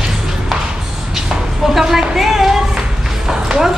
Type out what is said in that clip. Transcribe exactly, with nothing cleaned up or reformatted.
Woke up like this.